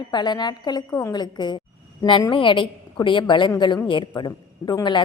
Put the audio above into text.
பல நாட்களுக்கு உங்களுக்கு நன்மை அடையக்கூடிய பலன்களும் ஏற்படும். உங்கள்.